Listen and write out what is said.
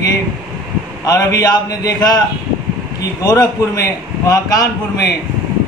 और अभी आपने देखा कि गोरखपुर में, वहाँ कानपुर में।